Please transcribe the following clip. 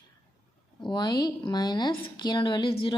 Y minus கேனோட value zero.